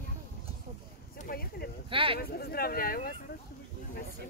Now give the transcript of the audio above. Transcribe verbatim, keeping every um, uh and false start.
Все, поехали? Я вас поздравляю вас. Спасибо.